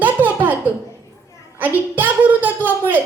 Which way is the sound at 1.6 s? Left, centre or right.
Right.